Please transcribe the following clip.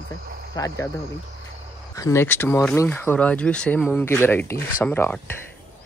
रात ज़्यादा हो गई। नेक्स्ट मॉर्निंग और आज भी सेम मूंग की वैरायटी सम्राट।